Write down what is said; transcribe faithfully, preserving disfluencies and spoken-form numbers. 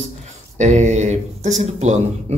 É, tecido plano.